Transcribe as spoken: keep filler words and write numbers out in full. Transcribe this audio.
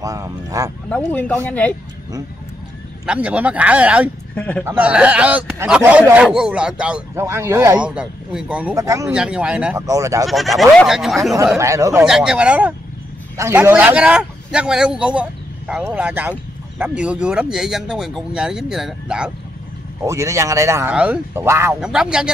Hả? Anh đâu có nguyên con nhanh vậy? Ừ. Đấm vào mới mắc cỡ rồi. Đấm rồi. Ừ. Ăn bố rồi. Là trời. Sao ăn dữ vậy? Nguyên con nuốt nó cắn văng ra ngoài nè. Thật cô là trời con chà bá. Văng ra ngoài luôn. Mẹ nữa con. Văng ra ngoài đó đó. Ăn gì rồi? Văng cái đó. Văng ngoài đây cụ. Trời ơi là trời. Đấm vừa vừa đấm vậy văng tới nguyên cùng nhà nó dính như này đó. Đỡ. Ủa vậy nó văng ở đây đó hả? Ừ. Wow. Đấm đấm văng.